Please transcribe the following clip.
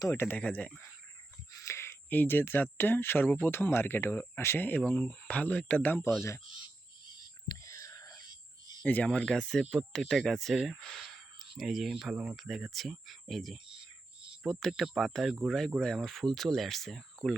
এটা দেখা যায়। এই যে জাতটা সর্বপ্রথম মার্কেটে আসে এবং ভালো একটা দাম পাওয়া যায়। এই যে আমার গাছে প্রত্যেকটা গাছের, এই যে ভালো মতো দেখাচ্ছি, এই যে প্রত্যেকটা পাতার গোড়ায় গোড়ায় আমার ফুল চলে আসছে কুল।